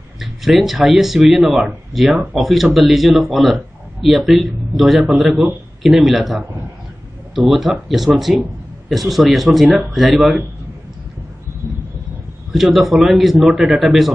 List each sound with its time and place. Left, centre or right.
0.2 s a man's voice: centre
6.4 s a man's voice: right
7.3 s a man's voice: centre
12.5 s a man's voice: centre